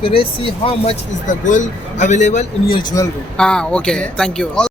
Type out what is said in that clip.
See how much is the gold available in your jewelry. Ah, okay, thank you.